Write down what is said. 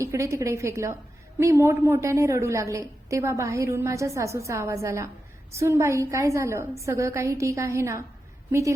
इकडे तिकडे फेकलं. मी मोठमोठ्याने रडू लागले. तेव्हा बाहेरून माझ्या सासूचा आवाज आला, "सूनबाई, काय झालं? सगळं काही ठीक आहे ना?" मी तिला